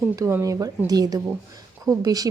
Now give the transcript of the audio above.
কিন্তু আমি এবার দিয়ে দেবো। খুব বেশি।